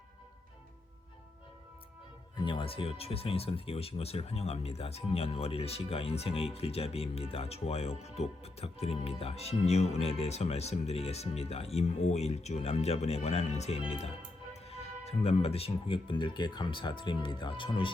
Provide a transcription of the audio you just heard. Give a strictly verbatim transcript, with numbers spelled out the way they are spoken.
안녕하세요. 최선의 선택에 오신 것을 환영합니다. 생년월일 시가 인생의 길잡이입니다. 좋아요, 구독 부탁드립니다. 신유운에 대해서 말씀드리겠습니다. 임오일주 남자분에 관한 운세입니다. 상담받으신 고객분들께 감사드립니다. 천우.